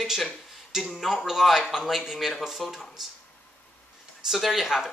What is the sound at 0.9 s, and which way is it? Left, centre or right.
Speech, centre.